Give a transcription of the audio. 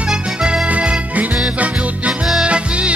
Chi ne sa più di me, chi